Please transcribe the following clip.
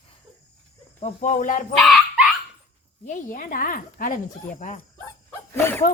போ போ, உள்ளார போ. ஏய், ஏன்டா காலை மிச்சிட்டியாப்பா? ஏய், போ.